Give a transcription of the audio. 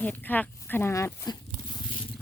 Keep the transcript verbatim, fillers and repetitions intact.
เห็ดคักขนาด